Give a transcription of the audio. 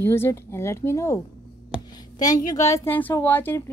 Use it and let me know. Thank you guys. Thanks for watching.